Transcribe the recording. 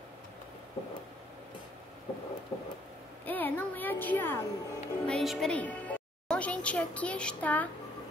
É, não é a Diallo, mas espera aí. Bom, gente, aqui está.